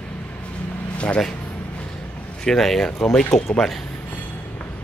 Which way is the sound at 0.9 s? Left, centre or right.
Left.